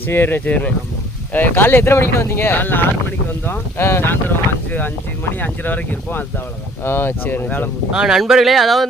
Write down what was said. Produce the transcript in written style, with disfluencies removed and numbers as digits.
சரி சரி. காலைல எத்தனை மணிக்கு வந்தீங்க? காலைல 6 மணிக்கு வந்தோம். சாயந்தரம் 5 மணி 5:30 வரைக்கும் இருப்போம். அதுதான் அவ்வளோதான். சரி. வேலை முடியும். நண்பர்களே, அதாவது.